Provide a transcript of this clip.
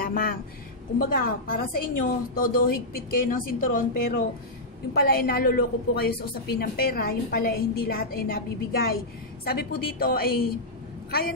Lamang. Kumbaga, para sa inyo, todo higpit kayo ng sinturon, pero yung pala ay naloloko po kayo sa usapin ng pera, yung pala ay hindi lahat ay nabibigay. Sabi po dito ay kaya